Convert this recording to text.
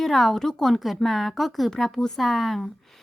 เราทุกคนเกิดมาก็คือพระผู้สร้าง